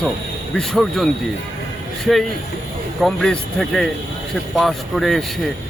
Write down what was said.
বিসর্জন দিয়ে সেই কমব্রিজ থেকে সে পাশ করে এসে।